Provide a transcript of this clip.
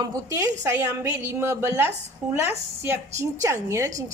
Bawang putih saya ambil 15 hulas siap cincang ya, cincang.